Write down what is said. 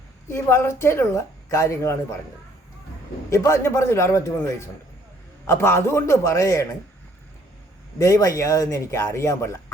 ഈ വളർച്ചയിലുള്ള കാര്യങ്ങളാണ് പറഞ്ഞത്. ഇപ്പം ഞാൻ പറഞ്ഞല്ലോ 63 വയസ്സുണ്ട്. അപ്പോൾ അതുകൊണ്ട് പറയുകയാണ്, ദൈവം ഏതെന്ന് എനിക്ക് അറിയാൻ പാടില്ല.